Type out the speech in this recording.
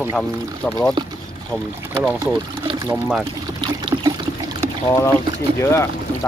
ผมทำสับปะรดผมทดลองสูตรนมหมัก พอเราฉีดเยอะมัน